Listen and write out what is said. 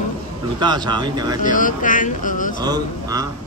卤大肠一定爱点。鹅肝鹅鹅啊。